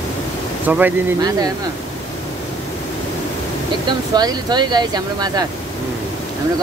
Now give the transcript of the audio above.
चपाइदिने नि। माछा हेर्न एकदम स्वादिलो छ है गाइस हाम्रो माछा। हाम्रो।